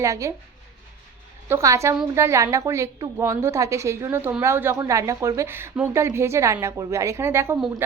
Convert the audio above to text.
লাগে। তো কাঁচা মুগ ডাল রান্না করলে একটু গন্ধ থাকে, সেই জন্য তোমরাও যখন রান্না করবে মুগ ডাল ভেজে রান্না করবে। আর এখানে দেখো মুগ ডাল।